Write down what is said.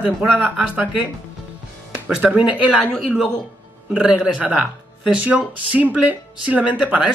Temporada hasta que pues termine el año y luego regresará. Cesión simple, simplemente para eso.